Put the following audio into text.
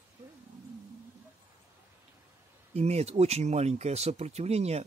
Имеет очень маленькое сопротивление.